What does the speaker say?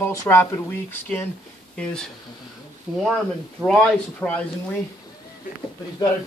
Pulse rapid, weak. Skin is warm and dry, surprisingly, but he's got a